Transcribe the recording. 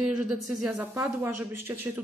Że decyzja zapadła, żebyście się